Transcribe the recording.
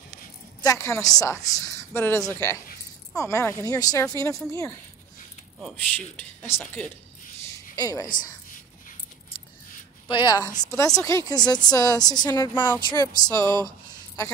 That kind of sucks, but it is okay. Oh man, I can hear Serafina from here. Oh shoot, that's not good. Anyways. But yeah, but that's okay because it's a 600-mile trip, so I